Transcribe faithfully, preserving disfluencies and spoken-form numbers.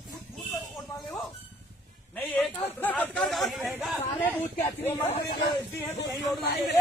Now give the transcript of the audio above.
Booth पर vote मांगे वो। नहीं, एक पत्रकार नहीं रहेगा। सारे बूथ के वो मंत्री जो एस डी है तो यही वोट मांगेंगे।